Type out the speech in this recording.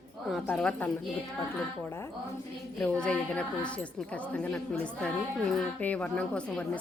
ఆ తర్వాత తను నన్ను గుర్తుపట్టలేదు కూడా. రోజు ఏదైనా పూజ చేస్తుంది ఖచ్చితంగా నాకు పిలుస్తారు. అంటే వర్ణం కోసం.